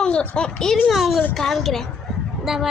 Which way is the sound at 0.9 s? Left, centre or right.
Centre.